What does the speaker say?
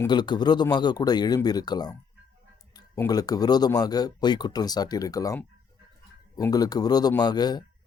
உங்களுக்கு விரோதமாக கூட எழும்பி இருக்கலாம். உங்களுக்கு விரோதமாக பொய் குற்றம் சாட்டியிருக்கலாம். உங்களுக்கு விரோதமாக.